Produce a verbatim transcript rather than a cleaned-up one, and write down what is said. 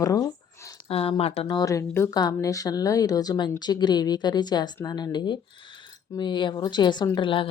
Mutton రెండు కాంబినేషన్లో ఈరోజు మంచి గ్రేవీ కర్రీ చేస్తున్నానండి. మీ ఎవరు చేసుండ్రు ఇలాగా.